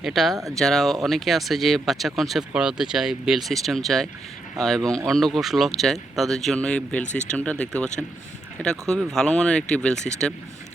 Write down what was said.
এটা যারা অনেকে আছে যে বাচ্চা কনসেপ্ট করাতে চায়, বেল সিস্টেম চায় এবং অন্ডকোষ লক চায়, তাদের জন্য এই বেল সিস্টেমটা দেখতে পাচ্ছেন। এটা খুবই ভালো মানের একটি বেল সিস্টেম।